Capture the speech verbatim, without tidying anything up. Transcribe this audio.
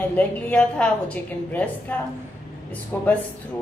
Leg लिया था, वो चिकन ब्रेस्ट था। इसको बस थ्रू।